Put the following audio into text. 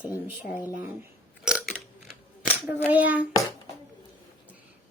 Şöyle. Kuru boya.